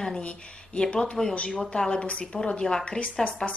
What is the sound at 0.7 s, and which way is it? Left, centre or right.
A woman's voice, centre.